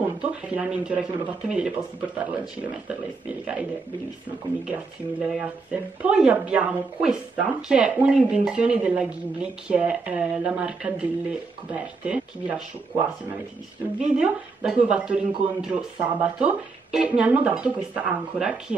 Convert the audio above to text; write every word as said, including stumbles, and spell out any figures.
Conto. Finalmente, ora che ve l'ho fatta vedere, posso portarla al giro e metterla isterica ed è bellissima, quindi grazie mille ragazze. Poi abbiamo questa che è un'invenzione della Ghibli, che è eh, la marca delle coperte, che vi lascio qua se non avete visto il video, da cui ho fatto l'incontro sabato e mi hanno dato questa ancora che